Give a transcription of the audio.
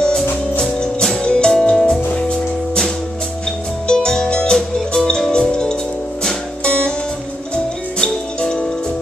(no speech)